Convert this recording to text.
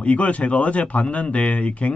이걸 제가 어제 봤는데.